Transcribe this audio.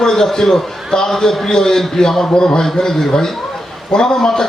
করে যাচ্ছিল তার যে প্রিয় এমপি আমার বড় ভাই বেনজির ভাই, ওনারও মাথা।